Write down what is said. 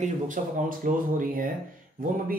की जो books of accounts close हो रही हैं वो हम अभी।